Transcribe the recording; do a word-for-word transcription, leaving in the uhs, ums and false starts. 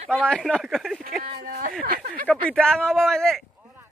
Pamane naga iki. Kepidak apa, Mas?